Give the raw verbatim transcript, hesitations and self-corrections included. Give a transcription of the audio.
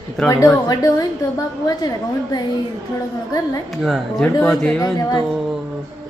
ત્રણ વડો વડો હોય ને તો બાપુ વાંચે ને, ભાઈ થોડો ઘણો કરી લે. હા, ઝીણકો હોય ને તો.